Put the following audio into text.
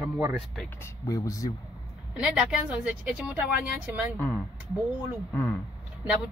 Tamuwa respect, bwe buzibu. Nedda, Kenzo nze ekimutawaanya nkimanyi. Buwulu. Na.